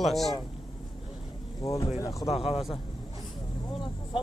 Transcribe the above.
Bo'ldi, yana xudo xolasa.